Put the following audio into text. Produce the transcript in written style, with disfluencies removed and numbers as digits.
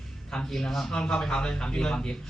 ทำคลิปแล้วก็ เข้าไปครับเลย ทำคลิปทำคลิป